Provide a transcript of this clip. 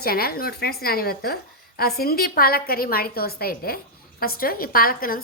Channel ನೋಡಿ friends, ನಾನಿವತ್ತು ಸಿಂಧಿ ಪಾಲಕ್ ಕರಿ ಮಾಡಿ ತೋರಿಸ್ತಾ ಇದ್ದೆ. ಫಸ್ಟು ಈ ಪಾಲಕನ್ನು.